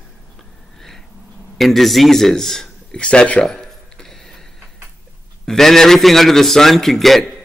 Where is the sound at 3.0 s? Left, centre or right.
Left.